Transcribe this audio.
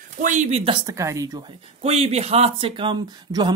कोई भी दस्तकारी जो है, कोई भी हाथ से काम जो हम।